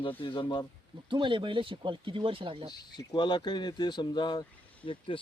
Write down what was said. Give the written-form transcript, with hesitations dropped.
जाते जनावर. मग तुम्हाला हे बैल शिकवायला किती वर्ष लागले? शिकवायला काही नाही, ते समजा 1 ते.